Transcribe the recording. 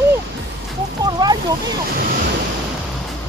Un corballo, tío.